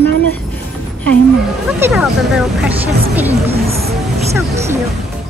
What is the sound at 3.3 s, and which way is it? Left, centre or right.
Speech, centre.